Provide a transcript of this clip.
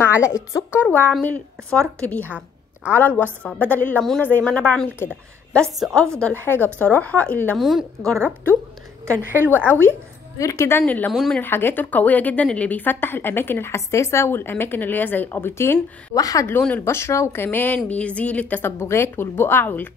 معلقه سكر واعمل فرك بيها على الوصفة بدل الليمونه زي ما أنا بعمل كده. بس أفضل حاجة بصراحة الليمون، جربته كان حلو قوي. غير كده ان الليمون من الحاجات القوية جدا اللي بيفتح الأماكن الحساسة والأماكن اللي هي زي القبيطين، وحد لون البشرة، وكمان بيزيل التصبغات والبقع.